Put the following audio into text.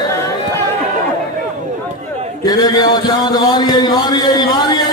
کیویں گیا چاند؟ واری آئی، واری آئی، واری آئی۔